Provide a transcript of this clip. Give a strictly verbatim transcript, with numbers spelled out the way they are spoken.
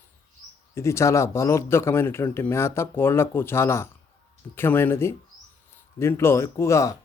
ఇది చాలా బలవర్ధకమైనటువంటి మేత, కోళ్లకు చాలా ముఖ్యమైనది. దీంట్లో ఎక్కువగా.